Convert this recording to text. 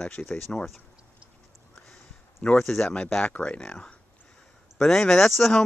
Actually face north. North is at my back right now. But anyway, that's the home.